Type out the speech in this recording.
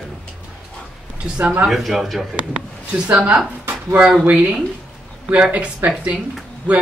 To sum up, Եվ ջախջախելու։ To sum up, we are waiting, we are expecting, we